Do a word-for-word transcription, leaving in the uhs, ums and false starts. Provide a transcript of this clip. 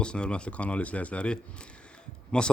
Olsun hörmətli kanal izləyiciləri. Masa.